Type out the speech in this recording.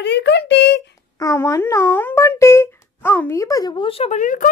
ঘন্টি। আমার নাম বান্টি, আমি বাজাবো সবারই।